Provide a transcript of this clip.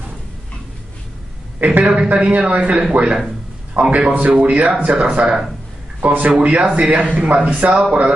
Espero que esta niña no deje la escuela, aunque con seguridad se atrasará. Con seguridad será estigmatizada por haber